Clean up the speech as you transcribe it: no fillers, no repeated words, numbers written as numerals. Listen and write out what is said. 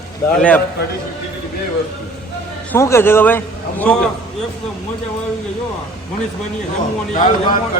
એટલે કઢી ખીચડી બે વસ્તુ. શું કે જગાભાઈ, શું કે? એકદમ મજા આવી ગઈ જો મનીષભાઈ જમવાની. દાળ ભાત.